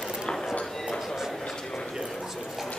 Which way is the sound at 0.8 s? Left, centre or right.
Centre.